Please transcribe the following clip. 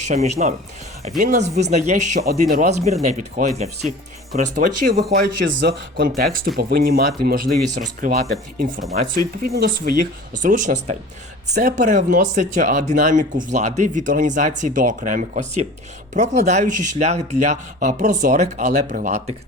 Що між нами. Він нас визнає, що один розмір не підходить для всіх. Користувачі, виходячи з контексту, повинні мати можливість розкривати інформацію відповідно до своїх зручностей. Це перевносить динаміку влади від організації до окремих осіб, прокладаючи шлях для прозорих, але приватних.